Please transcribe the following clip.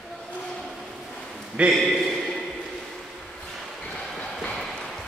Бей.